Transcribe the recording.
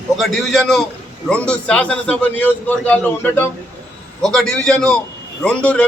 ఒక డివిజను రెండు శాసనసభ నియోజకవర్గాల్లో ఉండటం, ఒక డివిజను రెండు.